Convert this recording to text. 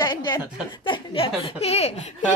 ใจเย็นใจเย็นพี่